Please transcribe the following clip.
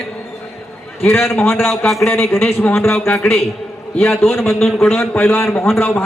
किरण मोहनराव काकडे आणि गणेश मोहनराव काकडे या दोन बंधूंकडून पैलवान मोहनराव.